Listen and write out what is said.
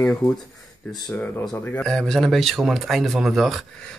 Goed. Dus dat is dat. We zijn een beetje gewoon aan het einde van de dag.